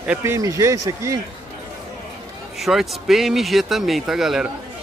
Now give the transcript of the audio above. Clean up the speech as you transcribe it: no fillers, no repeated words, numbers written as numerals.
É PMG esse aqui? Shorts PMG também, tá, galera?